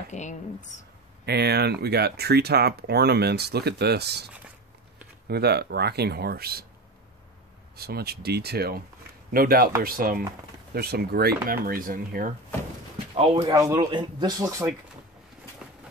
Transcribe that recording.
Stockings. And we got treetop ornaments. Look at this. Look at that rocking horse. So much detail. No doubt there's some great memories in here. Oh, we got a little. This looks like.